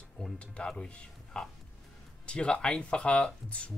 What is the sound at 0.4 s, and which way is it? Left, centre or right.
Speech, left.